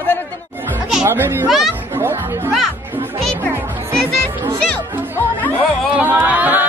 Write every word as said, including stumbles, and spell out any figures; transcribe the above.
Okay. How many? Rock, rock, paper, scissors, shoot. Oh, oh,